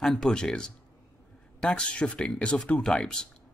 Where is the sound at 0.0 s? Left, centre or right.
Centre.